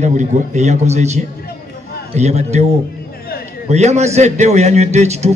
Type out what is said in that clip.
Buli eyakoze ki eyabaddewo bwe yamaze eddewo yanywedde ekituufu.